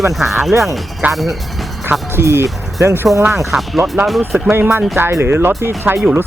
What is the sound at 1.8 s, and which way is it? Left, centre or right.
Speech, right.